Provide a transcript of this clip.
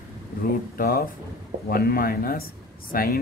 Root of 1 minus sine.